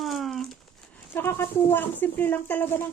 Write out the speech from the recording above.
Nakakatuwa. Ang simple lang talaga ng